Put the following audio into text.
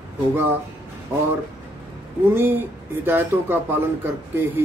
होगा और उन्हीं हिदायतों का पालन करके ही।